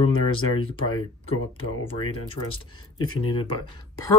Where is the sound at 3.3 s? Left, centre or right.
Centre.